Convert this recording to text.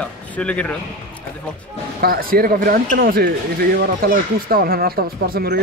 Já, sjö leikir í röð, þetta er flott. Hvað, sér eitthvað fyrir endann á þessu? Eins og ég var að tala við Gústa áðan, hann er alltaf sparsamur.